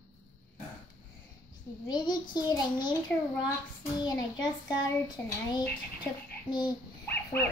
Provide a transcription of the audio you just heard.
She's really cute. I named her Roxy, and I just got her tonight. It took me